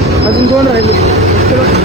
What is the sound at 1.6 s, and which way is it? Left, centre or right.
Speech, centre.